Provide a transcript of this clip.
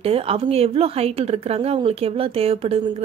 அவங்க எவ்வளோ ஹைட்டில் இருக்கிறாங்க, அவங்களுக்கு எவ்வளோ தேவைப்படுதுங்கிற.